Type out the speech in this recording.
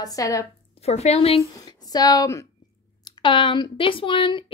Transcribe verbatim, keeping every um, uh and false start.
Setup for filming. So um, this one.